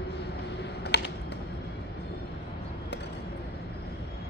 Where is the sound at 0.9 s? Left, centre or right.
Left.